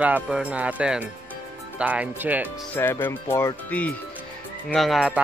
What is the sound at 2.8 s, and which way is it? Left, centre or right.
Speech, centre.